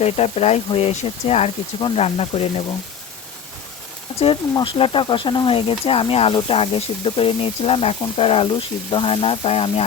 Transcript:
এটা প্রায় হয়ে এসেছে, আর কিছুক্ষণ রান্না করে নেব। মাছের মশলাটা কষানো হয়ে গেছে। আমি আলুটা আগে সিদ্ধ করে নিয়েছিলাম, এখনকার আলু সিদ্ধ হয় না, তাই আমি।